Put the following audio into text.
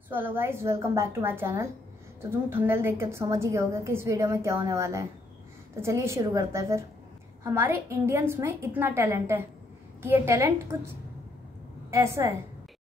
So hello guys, welcome back to my channel. तो तुम thumbnail देख के तो समझ ही गए होगे कि इस वीडियो में क्या होने वाला है। तो चलिए शुरू करते हैं फिर। हमारे इंडियंस में इतना टैलेंट है कि ये टैलेंट कुछ ऐसा है।